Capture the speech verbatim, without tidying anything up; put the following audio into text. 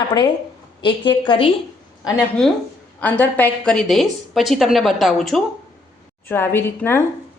આપણે એક એક કરી અને હું અંદર પેક કરી દઈશ, પછી તમને બતાવું છું. જો આવી રીતના.